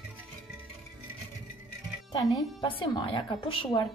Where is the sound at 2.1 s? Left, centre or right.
Centre.